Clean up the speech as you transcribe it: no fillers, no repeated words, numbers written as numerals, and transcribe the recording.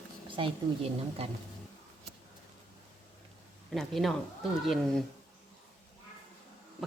ใส่ตู้เย็นน้ำกัน นะพี่น้องตู้เย็น